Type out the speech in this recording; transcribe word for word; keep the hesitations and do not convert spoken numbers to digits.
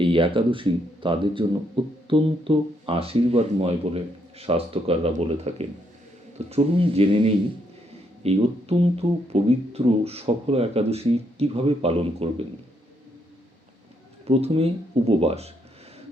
এই একাদশী তাদের জন্য অত্যন্ত আশীর্বাদময় বলে শাস্ত্রকাররা বলে থাকেন। তো চলুন জেনে নেই এই অত্যন্ত পবিত্র সফলা একাদশী কিভাবে পালন করবেন। প্রথমে উপবাস।